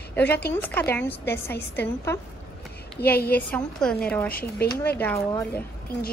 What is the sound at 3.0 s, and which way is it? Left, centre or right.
Speech, centre.